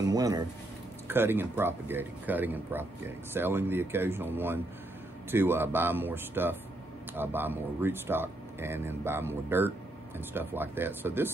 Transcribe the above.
Winter, cutting and propagating, cutting and propagating, selling the occasional one to buy more stuff, buy more rootstock, and then buy more dirt and stuff like that. So this